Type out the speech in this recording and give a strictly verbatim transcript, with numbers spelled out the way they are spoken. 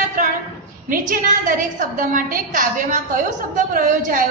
ત્રણ, નીચેના દરેક શબ્દ માટે કાવ્યમાં કયો શબ્દ પ્રયોજાયો?